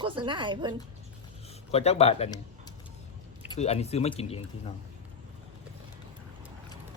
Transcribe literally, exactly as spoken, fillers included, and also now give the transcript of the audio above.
ฆษณาให้เพิ่น ขวดจักบาทอันนี้ คืออันนี้ซื้อมากินเองพี่น้อง